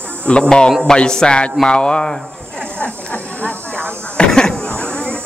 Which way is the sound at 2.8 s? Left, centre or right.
Left.